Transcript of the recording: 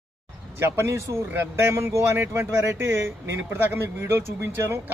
Japanese red diamond Goa అనేటువంటి variety నేను ఇప్పటిదాకా మీకు వీడియో చూపించాను.